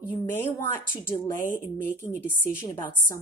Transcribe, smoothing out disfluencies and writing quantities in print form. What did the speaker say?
You may want to delay in making a decision about